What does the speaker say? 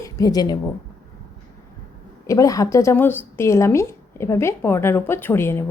ভেজে নেব। এবারে হাফ চা চামচ তেল আমি এভাবে পরোটার উপর ছড়িয়ে নেব।